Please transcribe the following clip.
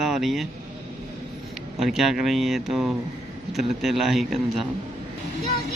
हो रही है और क्या करें, ये तो कुदरत इलाही का निज़ाम।